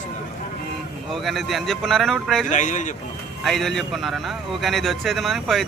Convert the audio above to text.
Okay అండి, ఇది ఎంత చెప్పున్నారన్న ఇప్పుడు ప్రైస్? ఇది 5,000 చెప్పున్నాం. 5,000 చెప్పున్నారన్న. ఓకే అండి, ఇది వచ్చి అయితే మనకి 5.